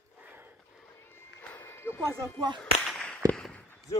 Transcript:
Yo kwaze an kwa.